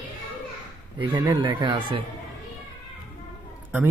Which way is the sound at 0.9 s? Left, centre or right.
Centre.